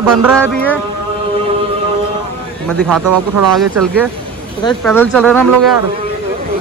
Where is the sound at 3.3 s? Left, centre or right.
Right.